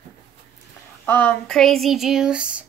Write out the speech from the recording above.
Crazy Juice.